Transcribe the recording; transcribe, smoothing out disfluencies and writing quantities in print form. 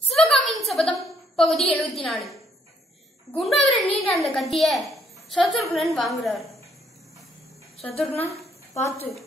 சிவகாமியின் சபதம் பகுதி 74. குண்டோதரன் நீண்ட அந்த கத்திய சத்ருக்னன் வாங்குறார். சத்ருக்னா பார்த்து.